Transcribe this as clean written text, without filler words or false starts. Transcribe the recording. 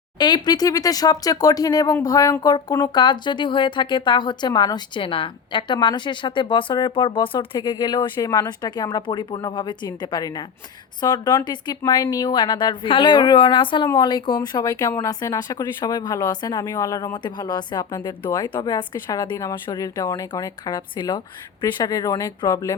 এই পৃথিবীতে সবচেয়ে কঠিন এবং ভয়ঙ্কর কোনো কাজ যদি হয়ে থাকে তা হচ্ছে মানুষ চেনা। একটা মানুষের সাথে বছরের পর বছর থেকে গেলেও সেই মানুষটাকে আমরা পরিপূর্ণভাবে চিনতে পারি না। So don't skip my new another video. Hello everyone, আসসালামু আলাইকুম। সবাই কেমন আছেন? আশা করি সবাই ভালো আছেন। আমিও আল্লাহর রহমতে ভালো আছি আপনাদের দোয়ায়। তবে আজকে সারাদিন আমার শরীরটা অনেক অনেক খারাপ ছিল, প্রেশারের অনেক প্রবলেম।